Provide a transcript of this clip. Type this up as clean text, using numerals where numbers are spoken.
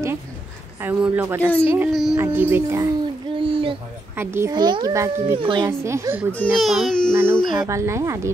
আৰু মোৰ লগত আছে আদি বেটা। আদি ইফালে কিবা কিবি কৈ আছে, বুজি নাপাওঁ, ইমানো গা ভাল নাই আদি।